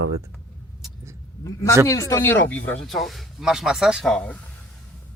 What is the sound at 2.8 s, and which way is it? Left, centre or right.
Speech, centre.